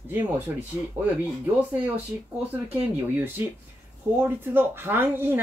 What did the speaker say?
事務を処理し、及び行政を執行する権利を有し、法律の範囲。